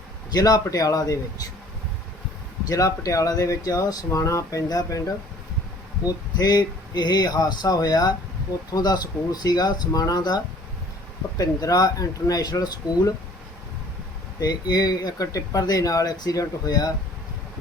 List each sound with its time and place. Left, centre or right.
0.3 s speech: left
2.6 s speech: left
14.3 s speech: left